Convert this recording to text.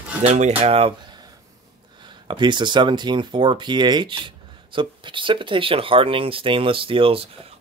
Then we have a piece of 17-4 PH. So precipitation hardening stainless steels.